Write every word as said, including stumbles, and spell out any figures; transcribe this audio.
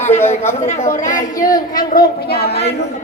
เลยครับ สระโบราณยืงข้างโรงพยาบาล